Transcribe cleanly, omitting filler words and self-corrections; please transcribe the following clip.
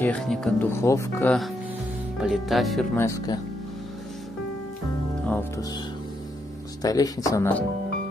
Техника, духовка, плита фирмэска. Алтус. Столешница у нас.